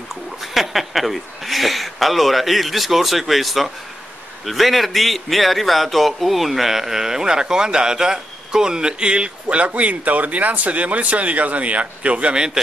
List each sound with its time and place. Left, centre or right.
0.1 s a man's voice: centre; by 12.4 s right